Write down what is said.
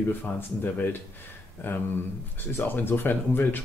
Vielbefahrensten der Welt. Es ist auch insofern umweltschonend.